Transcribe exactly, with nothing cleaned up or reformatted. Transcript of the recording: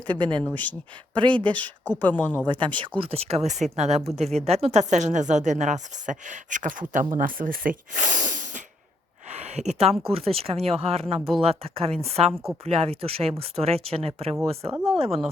Тобі не нужні. Прийдеш, купимо нове. Там ще курточка висить, треба буде віддати. Ну, та це ж не за один раз все. В шкафу там у нас висить. І там курточка в нього гарна була, така, він сам купляв, і ту, що я йому з Туреччини привозила. Ну, але воно.